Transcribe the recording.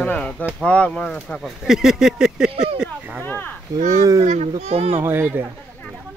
এইটো কম নহয় এতিয়া।